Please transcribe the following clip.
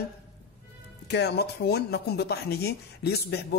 كمطحون، نقوم بطحنه ليصبح.